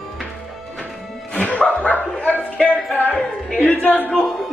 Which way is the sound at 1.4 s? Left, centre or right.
Left.